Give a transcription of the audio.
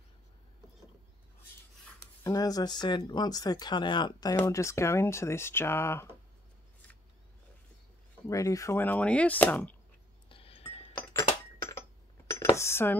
And as I said, once they're cut out, they all just go into this jar, ready for when I want to use some. So